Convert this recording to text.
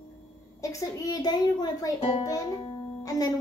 Except then you're going to play open and then